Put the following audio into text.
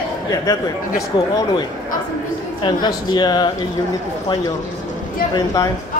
Yeah, that way. Just go all the way. Awesome, thank you so much. And that's the you need to find your train time.